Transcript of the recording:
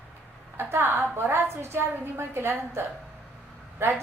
आता बराच विचार विनिमय केल्यानंतर राज्य.